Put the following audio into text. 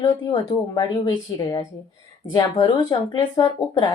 કિલોથી વધુ ઉંબાડિયું વેચી રહ્યા છે. જ્યાં ભરૂચ, અંકલેશ્વર ઉપરાંત.